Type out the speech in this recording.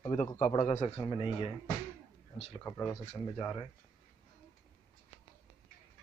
अभी तो कपड़ा का सेक्शन में नहीं गए, इंशाल्लाह कपड़ा का सेक्शन में जा रहे हैं।